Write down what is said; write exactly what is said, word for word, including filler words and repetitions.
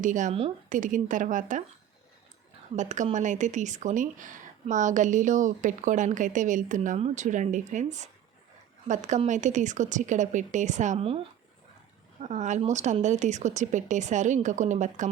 తిరిగాము. తిరిగిన తర్వాత బతుకమ్మను అయితే తీసుకొని మా గల్లీలో పెట్టుకోవడానికి అయితే వెళ్తున్నాము. చూడండి ఫ్రెండ్స్, బతుకమ్మ అయితే తీసుకొచ్చి ఇక్కడ పెట్టేశాము. ఆల్మోస్ట్ అందరూ తీసుకొచ్చి పెట్టేశారు. ఇంకా కొన్ని బతుకమ్మ.